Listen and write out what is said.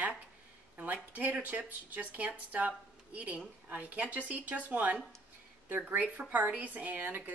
And like potato chips, you just can't stop eating. You can't just eat just one. They're great for parties and a good